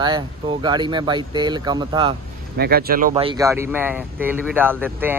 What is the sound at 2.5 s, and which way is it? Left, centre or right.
Speech, right.